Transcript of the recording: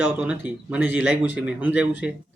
સમજાવતો નથી, મને જે લાગ્યું છે મેં સમજાવ્યું છે.